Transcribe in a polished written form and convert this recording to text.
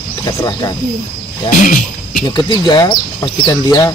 Kita kerahkan. Ya. Yang ketiga, pastikan dia.